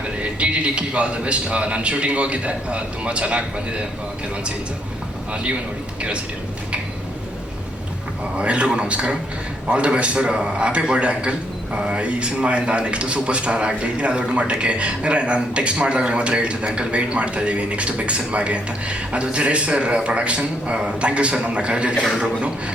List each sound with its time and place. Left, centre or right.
0.2 s a man's voice: right
5.3 s a man's voice: right
8.4 s a man's voice: right